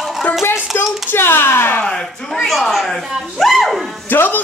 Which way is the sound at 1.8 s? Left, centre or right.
Centre.